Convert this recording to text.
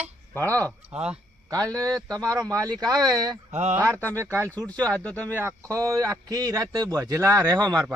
ભળો. હા. કાલે તમારો માલિક આવે. હા. તાર તમે કાલ છૂટશો. આજ તો તમે આખી રાત તમે બોજેલા રહો માર.